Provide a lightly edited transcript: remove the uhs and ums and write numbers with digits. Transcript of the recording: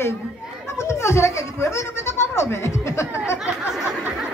Na mũtumia ũcio reke ngĩkwĩre, wĩnũmĩte kwa mũrũme.